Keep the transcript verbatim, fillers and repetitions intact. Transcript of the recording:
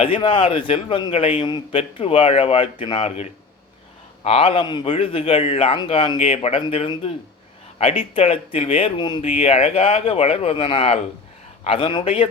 பதினாறு செல்வங்களையும் பெற்று வாழ வாழ்த்தினார்கள். ஆலம் விழுதுகள் ஆங்காங்கே படர்ந்திருந்து அடித்தளத்தில் வேர் ஊன்றி அழகாக வளர்வதனால் அதனுடைய.